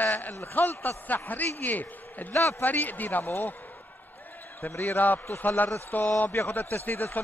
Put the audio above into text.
الخلطة السحرية لفريق دينامو. تمريرة بتوصل للرستم، بياخذ التسديد.